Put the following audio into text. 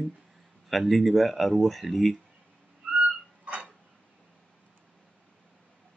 خليني بقى أروح ل.